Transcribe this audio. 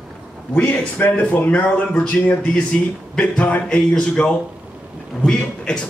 We expanded from Maryland, Virginia, DC, big time 8 years ago. We